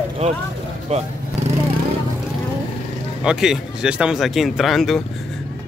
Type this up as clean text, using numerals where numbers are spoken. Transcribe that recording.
Opa. Ok, já estamos aqui entrando.